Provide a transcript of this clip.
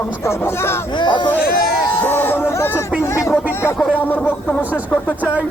সংস্কার দরকার। অতএব জনগণের কাছে তিনটি প্রতিজ্ঞা করে আমার বক্তব্য শেষ করতে চাই।